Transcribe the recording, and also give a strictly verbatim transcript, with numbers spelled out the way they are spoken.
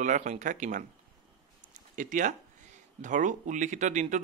Dollar সংখ্যা কিমান? এতিয়া ধৰোঁ উল্লিখিত দিনটোত।